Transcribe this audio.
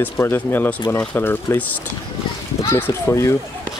This project, may Allah subhanahu wa ta'ala replace it for you.